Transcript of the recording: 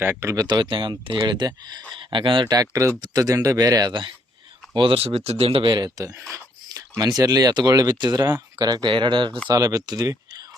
Tractor ಬಿತ್ತೋತ್ನಾಗ ಅಂತ ಹೇಳಿದ್ದೆ. ಯಾಕಂದ್ರೆ ಟ್ರ್ಯಾಕ್ಟ್ರ್ ಬಿತ್ತದಿಂಡು ಬೇರೆ ಅದ, ಹೋದ ವರ್ಷ ಬಿತ್ತಿದ್ದಿಂಡು ಬೇರೆ ಇತ್ತು. ಮನುಷ್ಯರಲ್ಲಿ ಎತ್ತುಗಳು ಬಿತ್ತಿದ್ರೆ ಕರೆಕ್ಟ್ ಎರಡು ಎರಡು ಸಾಲ ಬಿತ್ತಿದ್ವಿ.